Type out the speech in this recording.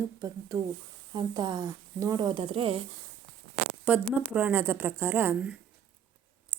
ಬಂತು ಅಂತ ನೋಡೋದಾದರೆ, ಪದ್ಮಪುರಾಣದ ಪ್ರಕಾರ.